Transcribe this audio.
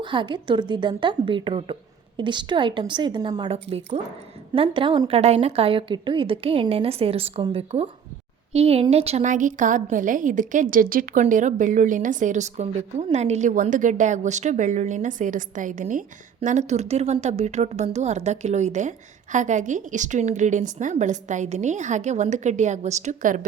ಹಾಗೆ ತುರಿದಿದ್ದಂಥ ಬೀಟ್ರೂಟು, ಇದಿಷ್ಟು ಐಟಮ್ಸು ಇದನ್ನು ಮಾಡೋಕ್ಕೆ ಬೇಕು. ನಂತರ ಒಂದು ಕಡಾಯಿನ ಕಾಯೋಕ್ಕಿಟ್ಟು ಇದಕ್ಕೆ ಎಣ್ಣೆನ ಸೇರಿಸ್ಕೊಬೇಕು. ಈ ಎಣ್ಣೆ ಚೆನ್ನಾಗಿ ಕಾದ್ಮೇಲೆ ಇದಕ್ಕೆ ಜಜ್ಜಿಟ್ಕೊಂಡಿರೋ ಬೆಳ್ಳುಳ್ಳಿನ ಸೇರಿಸ್ಕೊಬೇಕು. ನಾನಿಲ್ಲಿ ಒಂದು ಗಡ್ಡೆ ಆಗುವಷ್ಟು ಬೆಳ್ಳುಳ್ಳಿನ ಸೇರಿಸ್ತಾ ಇದ್ದೀನಿ. ನಾನು ತುರಿದಿರುವಂಥ ಬೀಟ್ರೂಟ್ ಬಂದು ಅರ್ಧ ಕಿಲೋ ಇದೆ, ಹಾಗಾಗಿ ಇಷ್ಟು ಇಂಗ್ರೀಡಿಯೆಂಟ್ಸ್ನ ಬಳಸ್ತಾ ಇದ್ದೀನಿ. ಹಾಗೆ ಒಂದು ಕಡ್ಡಿ ಆಗುವಷ್ಟು.